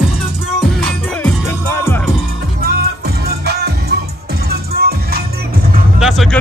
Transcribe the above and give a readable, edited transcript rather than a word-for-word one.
That's a good